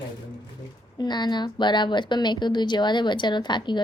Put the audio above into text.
ના ના, બરાબર, પણ મેં કીધું જવા દે, બચારો થાકી ગયો.